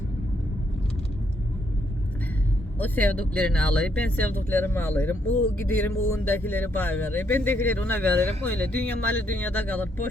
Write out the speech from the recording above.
O sevdiklerini alıyor, ben sevdiklerimi alırım. O giderim, o ondakileri bana verir. Bendekileri ona veririm. Öyle dünya malı dünyada kalır. Boş.